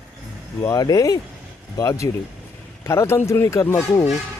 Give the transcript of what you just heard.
వాడే బాధ్యుడు. పరతంత్రుని కర్మకు.